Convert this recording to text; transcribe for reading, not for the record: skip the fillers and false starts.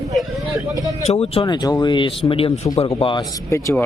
1424 medium super કપાસ પેચીવાળો.